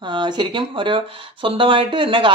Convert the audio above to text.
ശരിക്കും ഒരു സ്വന്തമായിട്ട് തന്നെ.